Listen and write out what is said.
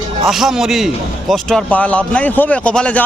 আহামরি কষ্ট আর পা লাভ নাই, হবে কপালে যা।